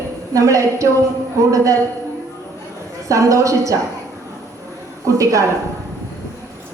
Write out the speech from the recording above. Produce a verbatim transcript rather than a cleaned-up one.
നമ്മൾ ഏറ്റവും കൂടുതൽ സന്തോഷിച്ച കുട്ടിക്കാലം.